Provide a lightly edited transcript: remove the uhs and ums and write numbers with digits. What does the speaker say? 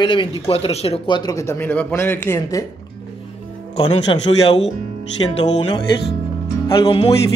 L2404 que también le va a poner el cliente con un Sansui AU101. Es algo muy difícil.